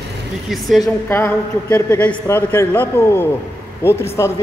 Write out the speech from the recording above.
E que seja um carro que eu quero pegar a estrada, quero ir lá para outro estado.